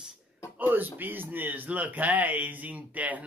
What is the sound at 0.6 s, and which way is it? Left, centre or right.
Speech, right.